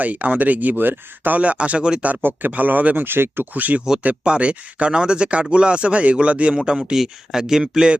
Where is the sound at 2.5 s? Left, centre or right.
Right.